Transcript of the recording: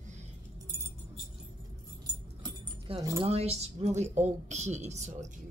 Got a nice, really old key, so if you